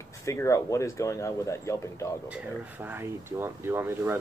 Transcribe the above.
Figure out what is going on with that yelping dog over there. Terrified. Do you want me to run?